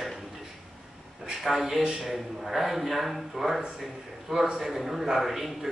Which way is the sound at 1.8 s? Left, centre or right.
Centre.